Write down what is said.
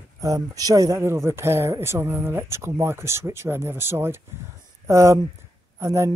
Show you that little repair. It's on an electrical microswitch around the other side. And then